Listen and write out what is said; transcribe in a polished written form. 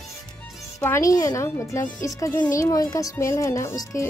पानी है ना, मतलब इसका जो नीम ऑयल का स्मेल है ना, उसके।